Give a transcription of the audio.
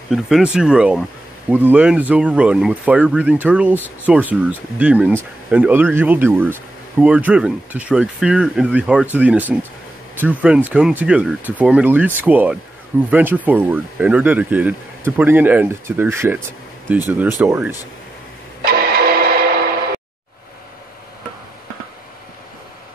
In a fantasy realm, where the land is overrun with fire-breathing turtles, sorcerers, demons, and other evildoers who are driven to strike fear into the hearts of the innocent, two friends come together to form an elite squad who venture forward and are dedicated to putting an end to their shit. These are their stories.